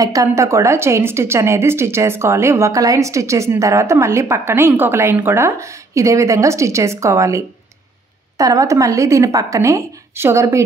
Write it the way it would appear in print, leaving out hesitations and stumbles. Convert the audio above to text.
Neck అంతా కూడా chain stitch అనేది స్టిచ్ చేసుకోవాలి. ఒక లైన్ స్టిచ్ చేసిన తర్వాత మళ్ళీ పక్కనే ఇంకొక లైన్ కూడా ఇదే విధంగా స్టిచ్ చేసుకోవాలి. తర్వాత మళ్ళీ దీని పక్కనే షుగర్ బీడ్.